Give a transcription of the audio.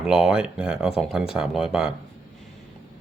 นะฮะเอา 2,300 บาท